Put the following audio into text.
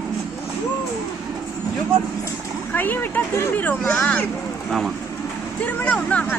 கையை விட்டா திரும்பிடுமா? ஆமா. திரும்பினா ஒன்றும் ஆகாது.